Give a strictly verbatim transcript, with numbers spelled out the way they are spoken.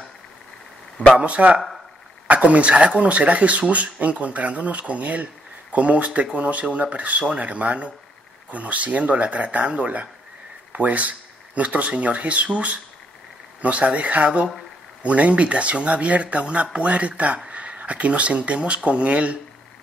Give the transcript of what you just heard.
Vamos a, a comenzar a conocer a Jesús encontrándonos con Él. ¿Cómo usted conoce a una persona, hermano? Conociéndola, tratándola. Pues nuestro Señor Jesús nos ha dejado una invitación abierta, una puerta a que nos sentemos con Él.